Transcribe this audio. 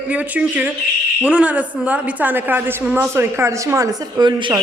Bekliyor çünkü bunun arasında bir tane kardeşim, bundan sonraki kardeşim maalesef ölmüş.